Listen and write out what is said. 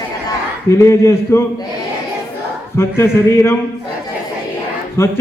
తెలియజేస్తూ స్వచ్ఛ శరీరం, స్వచ్ఛ.